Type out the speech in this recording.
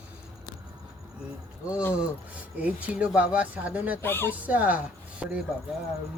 এই ও, এই ছিল বাবা সাধনা তপস্যা। ওরে বাবা।